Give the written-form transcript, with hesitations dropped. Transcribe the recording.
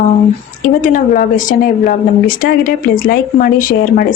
ಇವತ್ತಿನ ವ್ಲಾಗ್ ಇಷ್ಟೇ. ಈ ವ್ಲಾಗ್ ನಮ್ಗೆ ಇಷ್ಟ ಆಗಿದೆ, ಪ್ಲೀಸ್ ಲೈಕ್ ಮಾಡಿ, ಶೇರ್ ಮಾಡಿ.